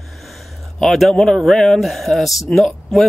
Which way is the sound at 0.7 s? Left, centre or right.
Centre.